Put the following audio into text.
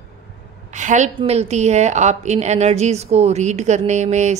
Help मिलती है आप इन एनर्जीज़ को रीड करने में।